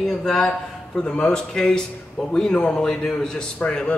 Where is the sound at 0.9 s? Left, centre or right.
Centre.